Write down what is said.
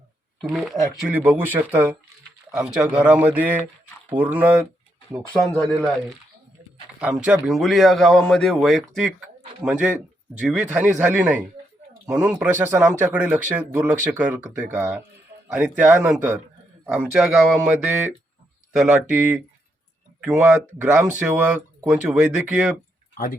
तुम्ही ॲक्च्युली बघू शकता, आमच्या घरामध्ये पूर्ण नुकसान झालेलं आहे. आमच्या भिंगोली या गावामध्ये वैयक्तिक म्हणजे जीवितहानी झाली नाही म्हणून प्रशासन आमच्याकडे दुर्लक्ष करते का? आणि त्यानंतर आमच्या गावामध्ये तलाठी किंवा ग्रामसेवक, कोणचे वैद्यकीय.